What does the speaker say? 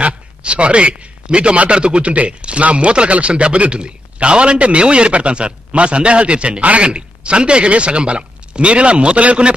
Sorry, మీతో మాట్లాడుతూ కూర్చుంటే నా మూతల కలెక్షన్ దెబ్బతింటుంది. కావాలంటే మేము ఏరి పెడతాం సార్, మా సందేహాలు తీర్చండి. అడగండి, సందేహమే సగం బలం. మీరిలా మూతలేరుకునే.